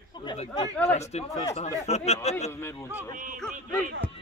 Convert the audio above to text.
The pressed in first half. They've made one sub.